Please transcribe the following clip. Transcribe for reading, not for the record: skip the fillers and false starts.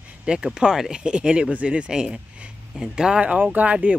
that could part it, and it was in his hand. And God, all God did